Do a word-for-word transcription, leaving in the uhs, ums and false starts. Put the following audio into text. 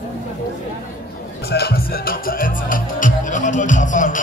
Sɛ yɛpɛ sɛ doctor ɛtena, yɛbɛma doctor ba.